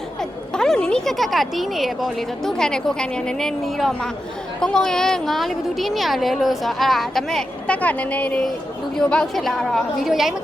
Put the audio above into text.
ဘာလို့နီနီကက်ကက်ကတီးနေရပေါ့လေဆိုသူ့ခန်းနဲ့ကိုခန်းနဲ့နည်းနည်းနီးတော့မှကုန်းကုန်းရဲ့ငါလေးဘသူတီးနေရလဲလို့ဆိုတော့အဲ့ဒါဒါမဲ့တက်ကနည်းနည်းလေးလူပြိုပေါက်ဖြစ်လာတော့ဗီဒီယိုရိုက်မ